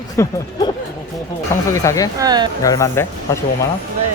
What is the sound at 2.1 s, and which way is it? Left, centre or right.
Speech, centre.